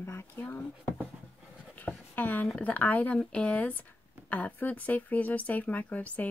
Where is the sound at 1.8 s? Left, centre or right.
Left.